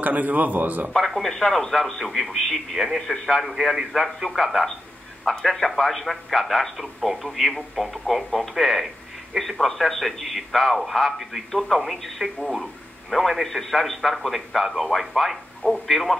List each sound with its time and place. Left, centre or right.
0.0 s a man's voice: right
0.9 s a man's voice: centre